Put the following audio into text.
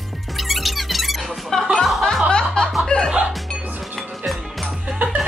먹을수록 중독되는 이 맛.